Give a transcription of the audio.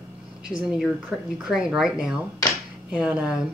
She's in the Ukraine right now, and